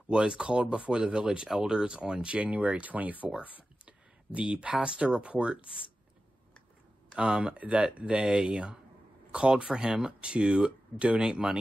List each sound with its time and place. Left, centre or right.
0.1 s speech: right
0.9 s speech: right
2.2 s speech: right
2.6 s speech: right
3.8 s a sound: right
5.1 s speech: right
7.2 s speech: right
7.5 s speech: right
8.2 s speech: right
9.9 s speech: right
11.1 s speech: right